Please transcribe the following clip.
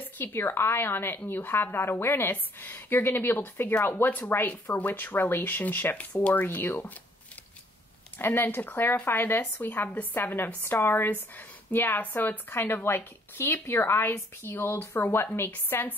Keep your eye on it and you have that awareness, you're going to be able to figure out what's right for which relationship for you. And then to clarify this, we have the Seven of Stars. Yeah, so it's kind of like keep your eyes peeled for what makes sense.